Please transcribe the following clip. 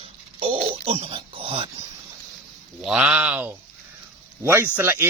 โอ้ โอ้ my god ว้าว ไว้สระเอ